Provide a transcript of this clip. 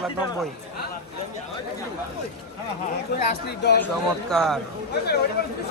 1,90,000। চমৎকার।